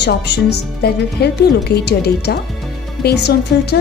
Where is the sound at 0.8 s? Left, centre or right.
Left.